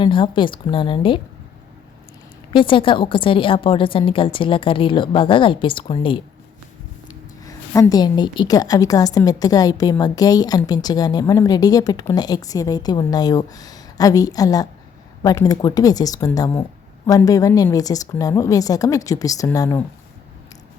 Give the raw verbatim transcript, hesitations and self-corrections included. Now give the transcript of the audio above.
And half వేసుకున్నానండి. వేసాక ఒకసారి ఆ పౌడర్స్ అన్నీ కలిసేలా కర్రీలో బాగా కలిపేసుకోండి. అంతే అండి. ఇక అవి కాస్త మెత్తగా అయిపోయి మగ్గాయి అనిపించగానే మనం రెడీగా పెట్టుకున్న ఎగ్స్ ఏవైతే ఉన్నాయో అవి అలా వాటి మీద కొట్టి వేసేసుకుందాము. One by one నేను వేసేసుకున్నాను. వేసాక మీకు చూపిస్తున్నాను.